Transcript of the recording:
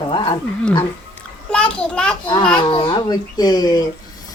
Okay.